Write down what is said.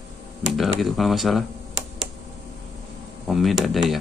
Middle gitu kalau nggak salah. Oh, mid ada ya.